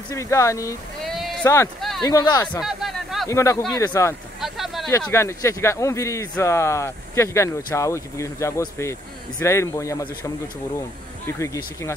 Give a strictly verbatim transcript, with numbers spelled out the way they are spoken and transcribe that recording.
Vy'ibiganiro. Santa, ingo ngasa. Ingo ndakubwire, Santa. Kiya kiganiro, kiya kiganiro, umviriza. Kiya kiganiro cawe kivuga ibintu vya gospel. Israel Mbonyi yamaze gushika mu gihugu c'u Burundi. Bikwigisha iki nka?